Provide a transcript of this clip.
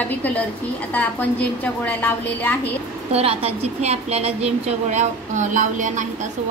गुलाबी कलरची. आता आपण जेमच्या गोळ्या लावलेल्या आहेत. तर आता जिथे आपल्याला जेमच्या गोळ्या लावल्या नाहीत असं.